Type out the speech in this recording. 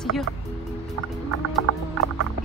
Here.